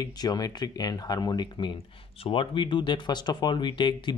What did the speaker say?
Geometric and harmonic mean. So what we do that, first of all we take the